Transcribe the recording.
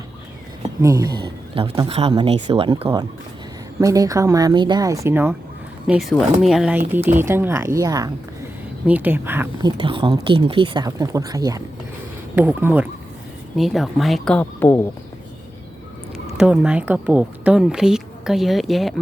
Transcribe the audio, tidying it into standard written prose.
นี่เราต้องเข้ามาในสวนก่อน ไม่ได้เข้ามาไม่ได้สิเนาะ ในสวนมีอะไรดีๆ ตั้งหลายอย่าง มีแต่ผัก มีแต่ของกิน พี่สาวเป็นคนขยัน ปลูกหมด นี่ดอกไม้ก็ปลูก ต้นไม้ก็ปลูก ต้นพริกก็เยอะแยะ